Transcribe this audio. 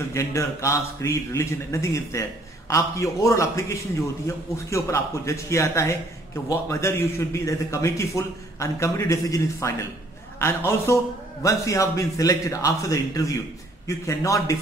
Gender, caste, creed, religion, nothing is there. आपकी overall application जो होती है उसके ऊपर आपको जज किया जाता है कि whether you should be, there committee full and committee decision is final. And also once you have been selected after the interview, you can not.